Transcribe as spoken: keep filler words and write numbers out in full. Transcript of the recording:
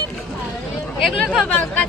এগুলো।